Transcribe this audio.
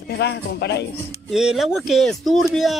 Baja como para ellos. ¿El agua que es turbia?